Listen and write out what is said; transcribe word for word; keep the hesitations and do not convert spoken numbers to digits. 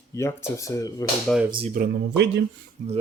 Як це все виглядає в зібраному виді?